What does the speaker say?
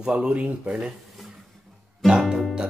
Valor ímpar, né? Tá, tá, tá.